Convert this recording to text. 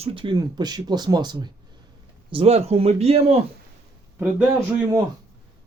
Суть, він почти пластмасовий. Зверху ми б'ємо, придержуємо.